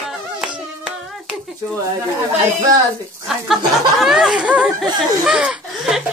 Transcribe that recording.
شو هذه؟ عرفاني.